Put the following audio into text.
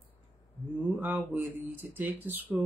You are worthy to take the scroll.